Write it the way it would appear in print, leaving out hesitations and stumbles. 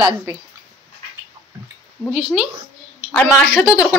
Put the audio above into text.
লাগবে, বুঝিসনি? আর মার সাথেও তোর কোনো।